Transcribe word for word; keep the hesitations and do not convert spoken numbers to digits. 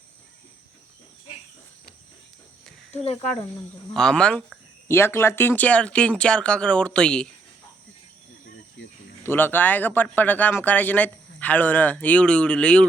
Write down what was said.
तुला काढून नंतर. हा मग एकला तीन चार तीन चार काकडं ओढतोय की. तुला काय ग पटपट काम करायचे नाहीत, हळू ना एवढू एवढू एवढू.